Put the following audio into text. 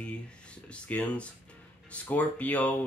skins. Scorpio.